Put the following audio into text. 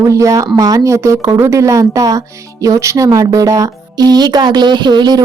ಮೌಲ್ಯ ಮಾನ್ಯತೆ ಕೊಡುವುದಿಲ್ಲ ಅಂತ ಯೋಚನೆ ಮಾಡಬೇಡ. ಈಗಾಗಲೇ ಹೇಳಿರುವ.